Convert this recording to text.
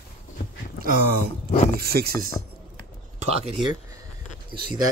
Let me fix his pocket here. You see that?